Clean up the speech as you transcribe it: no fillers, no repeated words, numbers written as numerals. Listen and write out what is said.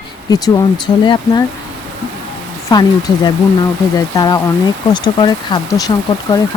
কিছু অঞ্চলে আপনার পানি উঠে যায়, বন্যা উঠে যায়, তারা অনেক কষ্ট করে, খাদ্য সংকট করে।